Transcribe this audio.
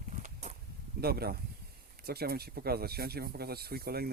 Dobra, co chciałem Ci pokazać? Chciałem Ci pokazać swój kolejny